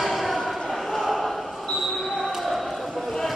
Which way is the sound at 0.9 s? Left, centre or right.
Centre.